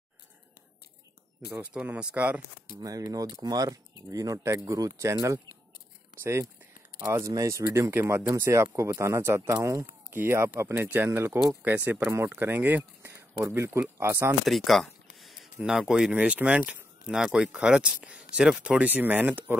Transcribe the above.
दोस्तों नमस्कार, मैं विनोद कुमार, विनोद टेक गुरु चैनल से। आज मैं इस वीडियो के माध्यम से आपको बताना चाहता हूं कि आप अपने चैनल को कैसे प्रमोट करेंगे और बिल्कुल आसान तरीका, ना कोई इन्वेस्टमेंट ना कोई खर्च, सिर्फ थोड़ी सी मेहनत और।